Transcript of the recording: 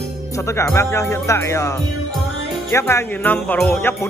Cho tất cả các bác nhá, hiện tại F2005 Pro F4.